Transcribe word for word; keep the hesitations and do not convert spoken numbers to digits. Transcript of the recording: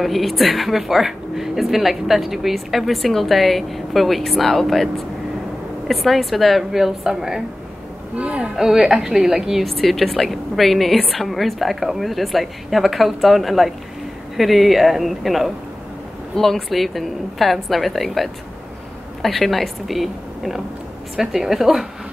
Heat before. It's been like thirty degrees every single day for weeks now, but it's nice with a real summer. Yeah. We're actually like used to just like rainy summers back home. It's just like you have a coat on and like hoodie and you know long sleeved and pants and everything, but actually nice to be, you know, sweating a little.